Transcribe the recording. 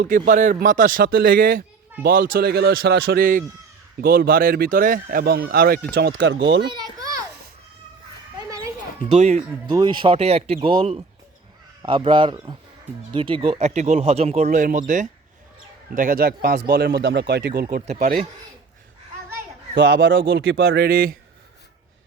গোলকিপারের মাথার সাথে লেগে বল চলে গেল সরাসরি গোল বারের ভিতরে এবং আরও একটি চমৎকার গোল। দুই দুই শটে একটি গোল। আবরার একটি গোল হজম করলো এর মধ্যে। দেখা যাক 5 বলের মধ্যে আমরা কয়টি গোল করতে পারি। তো আবারও গোলকিপার রেডি।